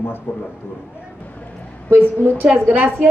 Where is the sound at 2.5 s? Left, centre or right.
Right.